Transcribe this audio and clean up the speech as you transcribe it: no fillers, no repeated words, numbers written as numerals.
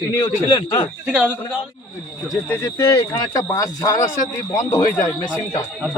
যেতে যেতে এখানে একটা বাঁশ ঝাড় আসে, দিয়ে বন্ধ হয়ে যায় মেশিনটা।